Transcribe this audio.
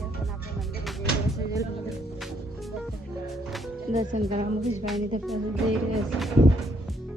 આપણે મંદિરે જઈ રહ્યા છે. દર્શન કરવા મુકેશભાઈની તો જઈ રહ્યા છે.